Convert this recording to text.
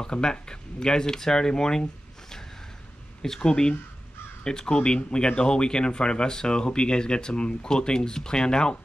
Welcome back. Guys, it's Saturday morning. It's cool bean. It's cool bean. We got the whole weekend in front of us, so hope you guys got some cool things planned out.